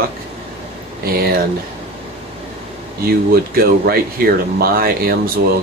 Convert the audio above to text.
And you would go right here to My AMSOIL